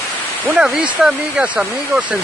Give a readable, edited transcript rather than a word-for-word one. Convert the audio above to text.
Una vista, amigas, amigos, en